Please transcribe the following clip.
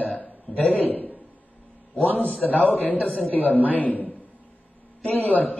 Devil. Once the doubt enters into your mind, till you are